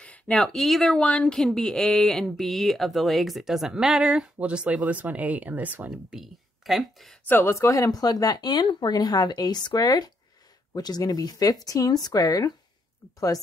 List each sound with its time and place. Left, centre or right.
0.0 s speech: centre
1.0 s speech: centre
6.1 s speech: centre
7.2 s speech: left
7.5 s speech: left